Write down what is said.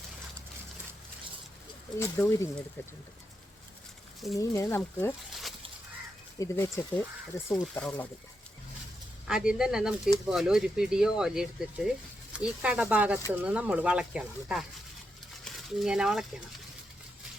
ഇത് ഉരിഞ്ഞെടുത്തിട്ടുണ്ട്. ഇനി നമുക്ക് ഇത് വെച്ചിട്ട് ഒരു സൂത്രമുള്ളത്. ആദ്യം തന്നെ നമുക്ക് ഇതുപോലെ ഒരു പിടി ഓല എടുത്തിട്ട് ഈ കടഭാഗത്തുനിന്ന് നമ്മൾ വളയ്ക്കണം കേട്ടാ. ഇങ്ങനെ വളയ്ക്കണം.